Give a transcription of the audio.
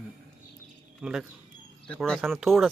मतलब थोड़ा सा ना, थोड़ा।